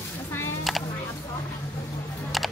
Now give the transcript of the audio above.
ភាសាបន្លែអត់សោះ។